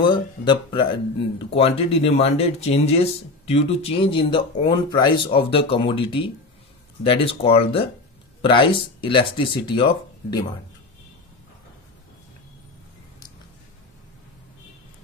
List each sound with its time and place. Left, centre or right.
0.0 s speech: centre